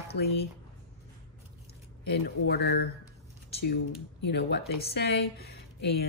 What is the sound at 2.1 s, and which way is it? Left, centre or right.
Speech, left.